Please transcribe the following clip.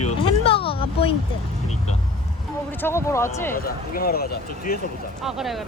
햄버거가 포인트. 그니까. 우리 저거 보러 왔지? 맞아. 구경하러 가자. 저 뒤에서 보자. 아, 그래 그래.